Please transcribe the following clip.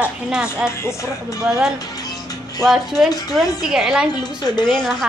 Xinahaas aad u quruxda badan waa 2020-ga cilaanka lagu soo dhaweyn lahaa.